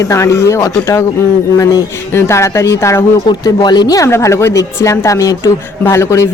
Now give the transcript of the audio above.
দাঁড়িয়ে অতটা মানে তাড়াতাড়ি তাড়াহুড়ো করতে বলেনি, আমরা ভালো করে দেখছিলাম। তা আমি একটু ভালো করে।